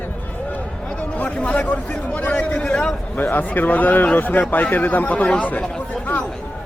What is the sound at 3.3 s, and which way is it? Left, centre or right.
A man's voice, left.